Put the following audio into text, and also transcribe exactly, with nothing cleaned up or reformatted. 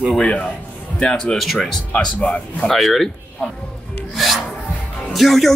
Where we are, down to those trees. I survive. Are you ready? Yo, yo,